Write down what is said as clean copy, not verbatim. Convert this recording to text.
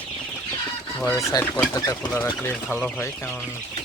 ঘরের সাইড পর্দাটা খোলা রাখলে ভালো হয়, কারণ